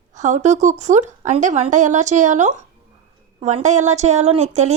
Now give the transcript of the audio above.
How to cook food అంటే వంట ఎలా చేయాలో. వంట ఎలా చేయాలో నీకు తెలియదా?